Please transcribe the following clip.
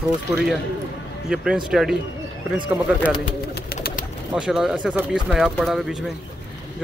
फिरोजपुरी है, ये Prince teddy, Prince का मकर कह लें। माशाल्लाह ऐसा ऐसा पीस नायाब पड़ा हुआ है बीच में।